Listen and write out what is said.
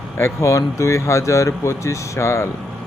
এখন 2025 সাল।